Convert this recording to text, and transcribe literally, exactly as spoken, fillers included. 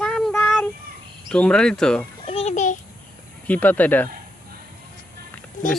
তোমরাই তো। কি পাতা এটা?